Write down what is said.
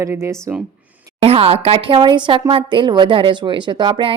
કરી દઈશું. હા, કાઠિયાવાડી શાકમાં તેલ વધારે જ હોય છે, તો આપણે.